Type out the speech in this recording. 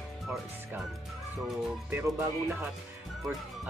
or scam. So, pero bago lahat, for